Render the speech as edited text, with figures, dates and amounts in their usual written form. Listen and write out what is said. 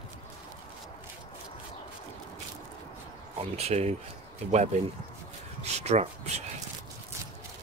Onto the webbing straps.